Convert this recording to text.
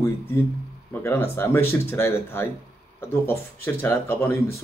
Weydiin, ma garanaysaa, ama shir jaraa'id tahay, hadduu qof shir jaraa'id qabanayo.